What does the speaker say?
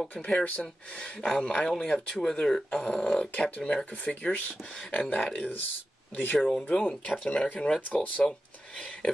Comparison, I only have two other Captain America figures, and that is the hero and villain, Captain America and Red Skull. So if